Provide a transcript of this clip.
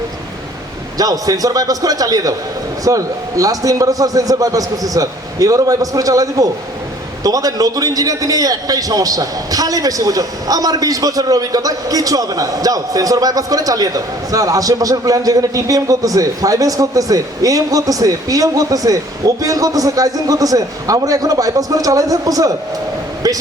যাও, sensor bypass করে চালিয়ে দাও। Sir, last তিনবারও sir sensor bypass করছি স্যার, এবারও বাইপাস করে চালাই দিব। তোমাদের নতুন ইঞ্জিনিয়ার নিয়ে একটাই সমস্যা, খালি বেশি বুঝো। আমার 20 বছরের অভিজ্ঞতা, কিছু হবে না। যাও, সেন্সর বাইপাস করে চালিয়ে দাও। স্যার, আশেপাশের প্ল্যান্ট যেখানে টিপিএম করতেছে, 5S করতেছে, এএম করতেছে, পিএম করতেছে, ওপিএল করতেছে, কাইজেন করতেছে, আমরা এখনো বাইপাস করে চালাই থাকবো স্যার? বেশি।